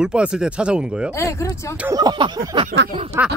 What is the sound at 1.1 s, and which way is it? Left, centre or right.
Speech, left.